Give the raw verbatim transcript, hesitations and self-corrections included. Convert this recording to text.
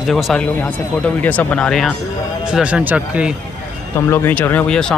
देखो सारे लोग यहाँ से फ़ोटो वीडियो सब बना रहे हैं सुदर्शन चक्र। तो हम लोग यहीं चल रहे हैं भैया।